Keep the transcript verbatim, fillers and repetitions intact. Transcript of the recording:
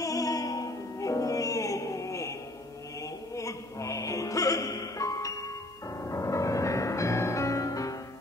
Lauten.